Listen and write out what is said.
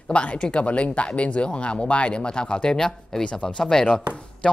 Các bạn hãy truy cập vào link tại bên dưới Hoàng Hà Mobile để mà tham khảo thêm nhé, bởi vì sản phẩm sắp về rồi. Trong